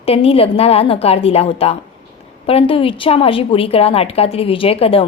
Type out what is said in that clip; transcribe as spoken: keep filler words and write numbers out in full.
त्यांनी लग्नाला नकार दिला होता. परंतु इच्छा माझी पुरी करा नाटकातील विजय कदम.